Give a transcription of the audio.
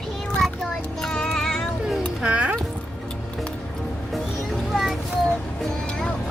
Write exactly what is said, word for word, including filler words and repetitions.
พี่ว่าโดนแล้ว ฮะ พี่ว่าโดนแล้ว